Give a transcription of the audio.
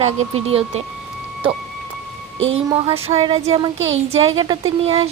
আগে ভিডিওতে। তো এই মহাশয়রা যে আমাকে এই জায়গাটাতে নিয়ে।